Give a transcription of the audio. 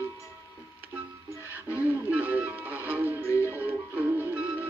You know a hungry old coon.